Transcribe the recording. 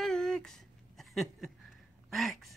Max. Max.